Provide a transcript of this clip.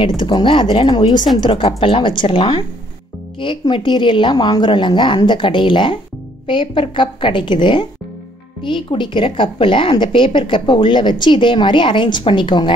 எடுத்துக்கோங்க. அதில் நம்ம use and throw கப்பெல்லாம் வச்சிடலாம். கேக் மெட்டீரியல்லாம் வாங்குறோம்லங்க, அந்த கடையில் பேப்பர் கப் கிடைக்குது. டீ குடிக்கிற கப்பில் அந்த பேப்பர் கப்பை உள்ளே வச்சு இதே மாதிரி அரேஞ்ச் பண்ணிக்கோங்க.